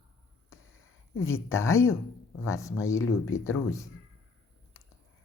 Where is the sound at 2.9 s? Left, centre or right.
Left.